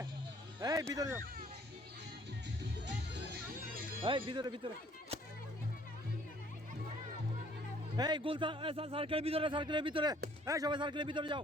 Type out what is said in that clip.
এই ভিতরে যাও, এই ভিতরে ভিতরে, এই গোল সার্কেলের ভিতরে, সার্কেলের ভিতরে, এই সবাই সার্কেলের ভিতরে যাও।